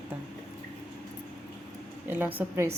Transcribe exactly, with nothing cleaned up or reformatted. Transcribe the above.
याला असं प्रेस.